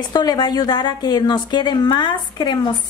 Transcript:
Esto le va a ayudar a que nos quede más cremoso.